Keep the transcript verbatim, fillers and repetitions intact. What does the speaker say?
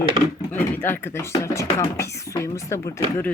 Evet arkadaşlar, çıkan pis suyumuz da burada görüyorsunuz.